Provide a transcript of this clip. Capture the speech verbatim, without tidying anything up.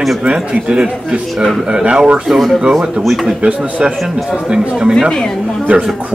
Event. He did it just uh, an hour or so ago at the weekly business session. This is things coming up. There's a